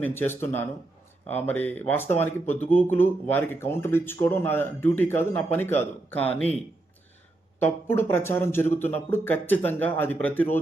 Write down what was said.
నేను చేస్తున్నాను. మరి వాస్తవానికి పొద్దుగూకులు వారికి కౌంటర్లు ఇచ్చుకోవడం నా డ్యూటీ కాదు, నా పని కాదు. కానీ తప్పుడు ప్రచారం జరుగుతున్నప్పుడు ఖచ్చితంగా అది ప్రతిరోజు.